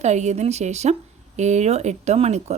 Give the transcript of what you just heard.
കഴുകിയതിന് ശേഷം 7-ഓ 8-ഓ മണിക്കൂർ.